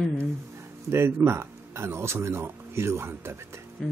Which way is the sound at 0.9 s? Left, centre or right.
Right.